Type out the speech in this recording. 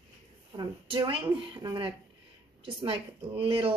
What I'm doing, and I'm going to just make little